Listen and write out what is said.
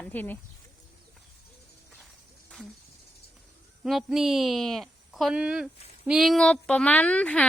ที่นี่ งบนี่คนมีงบประมาณ